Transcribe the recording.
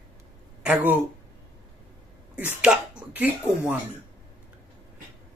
এগো ইসলাম কি কমু আমি?